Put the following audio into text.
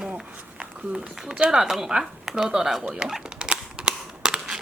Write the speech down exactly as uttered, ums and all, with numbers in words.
뭐 그 수제라던가 그러더라고요.